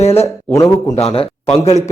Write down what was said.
வேளை உணவுக்குண்டான பங்களிப்பு.